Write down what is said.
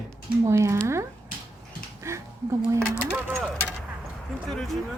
뭐야? 이거 뭐야? 힌트를 주면.